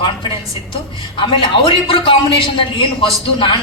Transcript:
Confidence ಇತ್ತು. ಆಮೇಲೆ ಅವರಿಬ್ಬರು ಕಾಂಬಿನೇಷನ್ ಅಲ್ಲಿ ಏನು ಹೊಸದು ನಾನು.